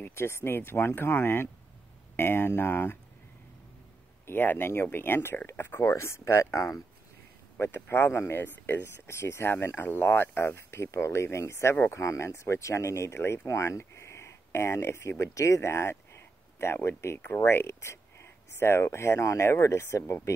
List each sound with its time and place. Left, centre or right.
0.0 s speech: left
4.3 s speech: left
7.6 s speech: left